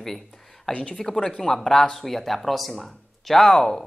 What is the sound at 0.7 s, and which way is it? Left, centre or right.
Speech, centre.